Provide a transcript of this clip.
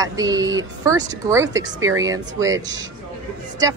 The first growth experience, which is definitely